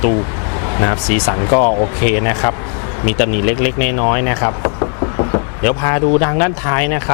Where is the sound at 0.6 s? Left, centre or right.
Left.